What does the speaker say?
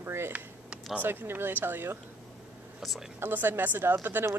It, so I couldn't really tell you. That's lame. Unless I'd mess it up, but then it wouldn't.